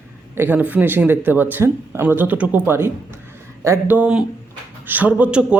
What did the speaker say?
এখানে ফিনিশিং দেখতে পাচ্ছেন। আমরা যতটুকু পারি একদম সর্বোচ্চ।